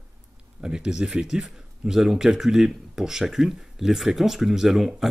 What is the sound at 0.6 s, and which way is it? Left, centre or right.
Speech, centre.